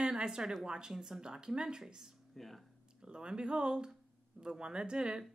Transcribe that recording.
And I started watching some documentaries. Yeah. Lo and behold, the one that did it.